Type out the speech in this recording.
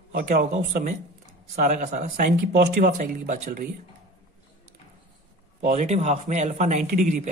और क्या होगा उस समय सारा का सारा साइन की positive half cycle की बात चल रही है, पॉजिटिव हाफ में अल्फा 90 डिग्री पे।